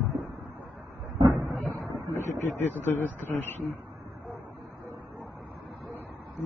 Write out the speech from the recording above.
Вообще пипец, даже страшно.